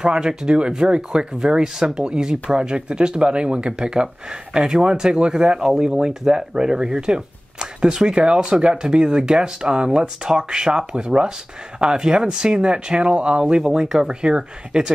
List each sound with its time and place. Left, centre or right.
0.0 s speech: centre